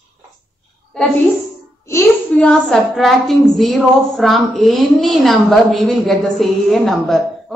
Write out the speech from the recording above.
That is, if we are subtracting 0 from any number, we will get the same number.